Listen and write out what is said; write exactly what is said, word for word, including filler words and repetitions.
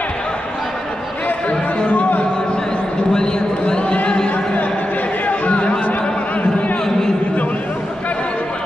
На ковер приглашается Дубалецкого Екатерина, Шерматов Ибрагим.